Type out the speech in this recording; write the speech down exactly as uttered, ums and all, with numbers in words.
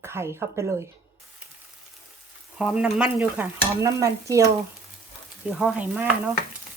ไข่เข้าไปเลย หอมน้ำมันอยู่ค่ะ หอมน้ำมันเจียว ที่เขาให้มาเนาะ